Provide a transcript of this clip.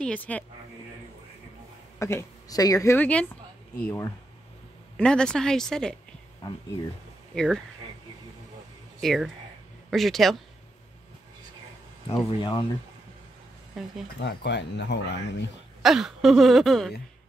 His head. Okay, so you're who again? Eeyore. No, that's not how you said it. I'm ear. Ear. Ear. Where's your tail? Over yonder. Okay. Not quite in the whole on me. Oh.